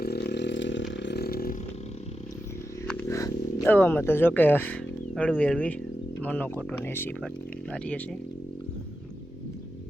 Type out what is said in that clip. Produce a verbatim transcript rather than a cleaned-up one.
દવામાં તો જો કે હળવી હળવી મોનોકોટોન એસી ફટ મારીએ છીએ.